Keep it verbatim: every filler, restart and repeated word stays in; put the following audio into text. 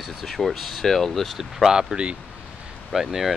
It's a short sale listed property right in there.